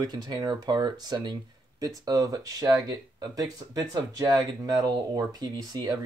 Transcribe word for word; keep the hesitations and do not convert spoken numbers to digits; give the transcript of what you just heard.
The container apart, sending bits of shagged, uh, bits, bits of jagged metal or P V C everywhere.